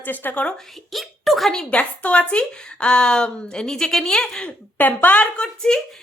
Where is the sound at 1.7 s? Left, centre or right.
Left.